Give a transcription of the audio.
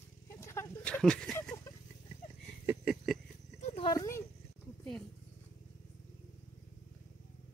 ତୁ ଧରନି। ପୁଟେଲ।